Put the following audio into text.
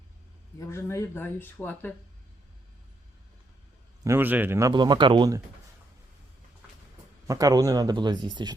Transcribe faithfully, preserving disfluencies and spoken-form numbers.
Я вже наїдаюсь, хватить. Неужели? Надо було макарони. Макарони надо було з'їсти. Ще.